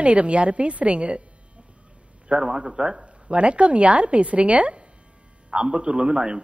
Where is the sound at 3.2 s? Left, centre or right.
Right.